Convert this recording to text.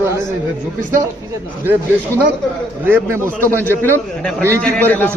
అనేది నేను రేపు చూపిస్తా, రేపు చేసుకుందాం. రేపు మేము వస్తామని చెప్పినాం. మీ ఇంటికి వరకు.